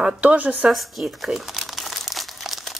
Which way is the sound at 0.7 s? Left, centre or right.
Centre.